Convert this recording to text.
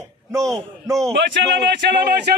9 9। माशाल्लाह माशाल्लाह माशाल्लाह।